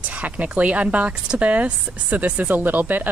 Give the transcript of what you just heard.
Technically unboxed this, so this is a little bit